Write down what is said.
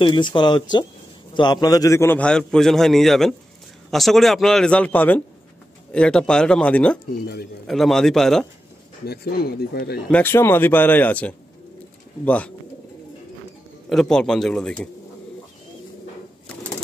Release করা হচ্ছে। তো আপনাদের যদি কোনো ভাইয়ের প্রয়োজন হয় নিয়ে যাবেন, আশা করি আপনারা রেজাল্ট পাবেন। এই একটা পায়রাটা মাদি না? একটা মাদি পায়রা, ম্যাক্সিমাম মাদি পায়রাই আছে। বাহ, এটা পর পাঞ্জাগুলো দেখি।